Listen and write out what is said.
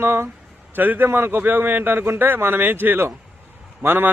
చదివితే మనకు ఉపయోగం ఏంటనుకుంటే మనం ఏం చేయలేం. మనం.